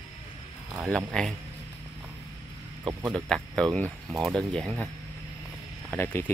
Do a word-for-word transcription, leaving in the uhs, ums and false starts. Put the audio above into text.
Ở Long An cũng có được tạc tượng mộ đơn giản thôi. Ở đây.